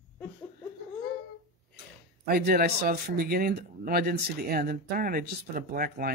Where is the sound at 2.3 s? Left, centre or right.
Right.